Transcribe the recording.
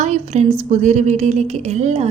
Hi friends, പുതിയൊരു വീഡിയോയിലേക്ക് എല്ലാവർക്കും.